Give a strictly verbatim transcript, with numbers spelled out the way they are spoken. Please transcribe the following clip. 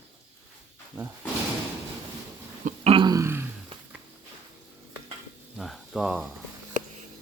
นะ นะก็